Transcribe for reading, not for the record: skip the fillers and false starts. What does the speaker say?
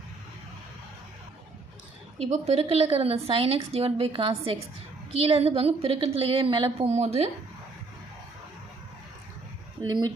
இப்போ பெருக்கல் இருக்கிற அந்த sin x divide by cos x கீழே இருந்து பாருங்க, பெருக்கத்துல மேலே போகும்போது லிமிட்.